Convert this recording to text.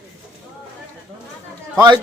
হয়।